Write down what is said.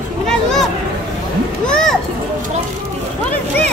Look! Look! What is this?